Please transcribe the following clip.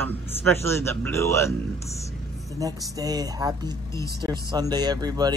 Especially the blue ones. The next day, happy Easter Sunday, everybody.